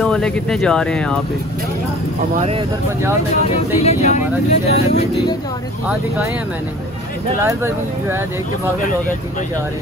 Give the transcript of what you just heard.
वाले कितने जा रहे हैं यहाँ पे। हमारे इधर पंजाब में तो मिलते ही नहीं है, हमारा जो शहर है पिंडी, आज दिखाए हैं मैंने। फिलहाल भाई भी जो है देख के पागल हो गए, तीनों जा रहे हैं।